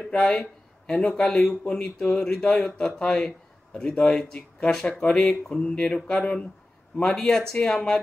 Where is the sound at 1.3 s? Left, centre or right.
Centre.